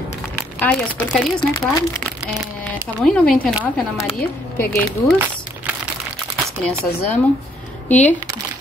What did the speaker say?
Aí as porcarias, né, claro. Tava R$ 1,99, Ana Maria. Peguei duas. As crianças amam. E...